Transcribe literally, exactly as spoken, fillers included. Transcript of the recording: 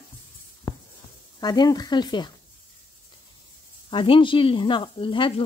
غادي ندخل فيها، غادي نجي لهنا لهاد.